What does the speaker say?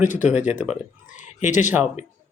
পরিচিত হয়ে যেতে পারে, এটাই স্বাভাবিক।